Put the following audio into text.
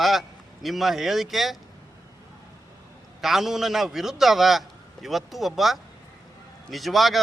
ನಿಮ್ಮ ಹೇಳಿಕೆ ಕಾನೂನಿನ ವಿರುದ್ಧ ಅದ. ಇವತ್ತು ಒಬ್ಬ ನಿಜವಾಗ.